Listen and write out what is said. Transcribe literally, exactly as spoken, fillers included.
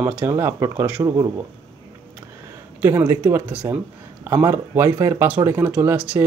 আমার চ্যানেলে আপলোড করা শুরু করব। তো এখানে দেখতে পারতেছেন আমার ওয়াইফাইয়ের পাসওয়ার্ড এখানে চলে আসছে।